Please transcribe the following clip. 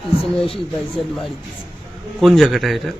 পিছনে এসে বাইসার মারি দিছে। কোন জায়গাটা এটা?